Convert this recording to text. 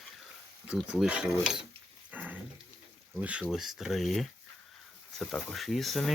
Тут лишилось три. Це також її сини.